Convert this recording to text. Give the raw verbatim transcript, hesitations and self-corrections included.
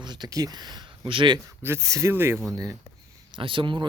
Вже такі, вже, вже цвіли вони. А в цьому році.